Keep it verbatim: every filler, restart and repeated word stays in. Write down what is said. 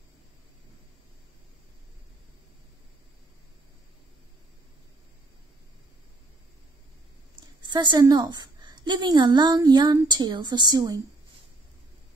Fasten off, leaving a long yarn tail for sewing.